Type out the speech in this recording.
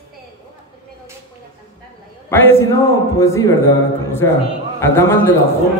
Vaya, si no, pues sí, ¿verdad? Como sea, a damas de la forma.